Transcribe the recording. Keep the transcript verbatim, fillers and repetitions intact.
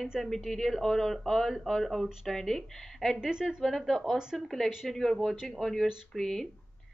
And material are, are all are outstanding, and this is one of the awesome collection you are watching on your screen.